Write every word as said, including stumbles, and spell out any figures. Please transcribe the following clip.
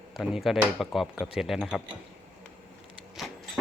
ตอนนี้ก็ได้ประกอบเกือบเสร็จแล้วนะครับ